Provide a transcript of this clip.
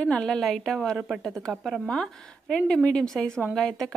நல்லா லைட்டாக வறுபட்டதுக்கு அப்புறமா 2 மீடியம் சைஸ் வெங்காயத்தை.